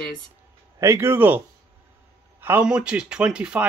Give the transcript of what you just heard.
Hey Google, how much is 25